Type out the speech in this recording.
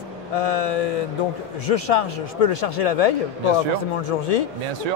Donc je charge, je peux le charger la veille, pas forcément le jour J. Bien sûr.